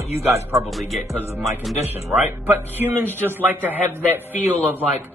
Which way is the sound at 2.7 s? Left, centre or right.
Right.